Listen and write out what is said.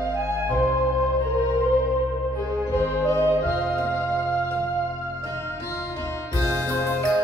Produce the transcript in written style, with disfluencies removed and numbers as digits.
(no speech)